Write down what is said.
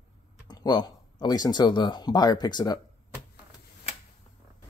Well, at least until the buyer picks it up.